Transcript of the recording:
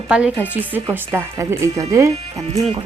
빨리 갈 수 있을 것이다 라는 의견을 남긴 겁니다.